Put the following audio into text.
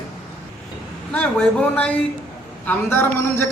नाही, वैभव नाईक आमदार म्हणून जे.